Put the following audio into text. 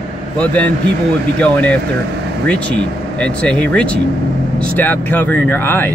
Well, then people would be going after Richie and say, hey, Richie, stop covering your eyes.